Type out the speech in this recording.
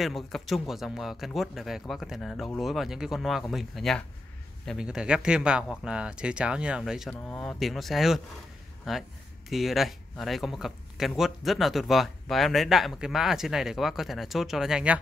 Đây là một cái cặp chung của dòng Kenwood để về các bác có thể là đấu lối vào những cái con loa của mình ở nhà để mình có thể ghép thêm vào hoặc là chế cháo như nào đấy cho nó tiếng nó sẽ hay hơn. Đấy. Thì đây, ở đây có một cặp Kenwood rất là tuyệt vời và em lấy đại một cái mã ở trên này để các bác có thể là chốt cho nó nhanh nhá.